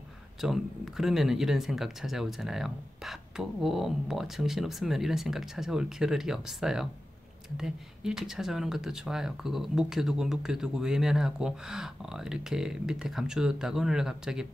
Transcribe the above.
좀 그러면은 이런 생각 찾아오잖아요. 바쁘고 뭐 정신없으면 이런 생각 찾아올 겨를이 없어요. 근데 일찍 찾아오는 것도 좋아요. 그거 묵혀두고 묵혀두고 외면하고 이렇게 밑에 감춰뒀다가 어느 날 갑자기.